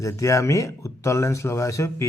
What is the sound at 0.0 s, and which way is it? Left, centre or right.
Speech, left.